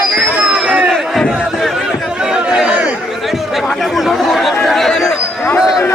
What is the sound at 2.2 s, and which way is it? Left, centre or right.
Chatter, centre.